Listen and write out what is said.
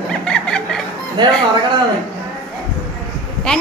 എന്താ ഉറങ്ങണത്?